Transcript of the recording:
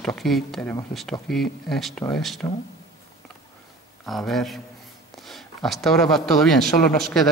Aquí, tenemos esto aquí, esto, esto. A ver, hasta ahora va todo bien, solo nos queda.